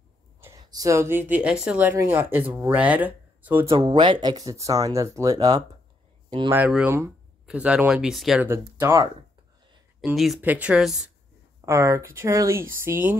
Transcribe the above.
So the exit lettering is red, so it's a red exit sign that's lit up in my room, because I don't want to be scared of the dark. And these pictures are clearly seen.